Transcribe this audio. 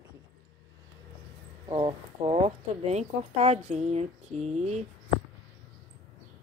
Ó, corta bem cortadinho aqui.